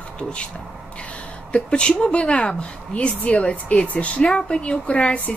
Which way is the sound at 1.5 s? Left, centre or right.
Centre.